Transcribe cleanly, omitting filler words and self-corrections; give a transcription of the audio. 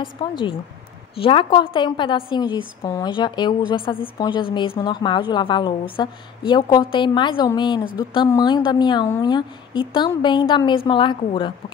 Respondi. Já cortei um pedacinho de esponja, eu uso essas esponjas mesmo normal de lavar louça, e eu cortei mais ou menos do tamanho da minha unha e também da mesma largura, porque